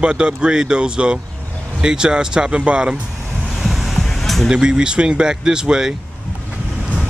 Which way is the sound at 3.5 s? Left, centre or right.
Centre.